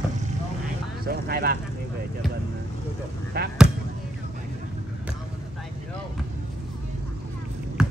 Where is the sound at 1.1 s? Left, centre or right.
Right.